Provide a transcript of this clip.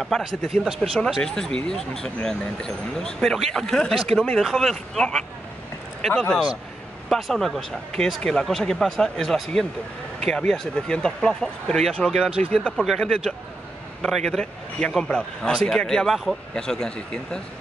Para 700 personas. Pero estos vídeos no eran de 20 segundos. ¿Pero qué? Es que no me deja de... Entonces, pasa una cosa, que es que la cosa que pasa es la siguiente, que había 700 plazas, pero ya solo quedan 600 porque la gente ha hecho requetre y han comprado. No, así que aquí abajo... Ya solo quedan 600.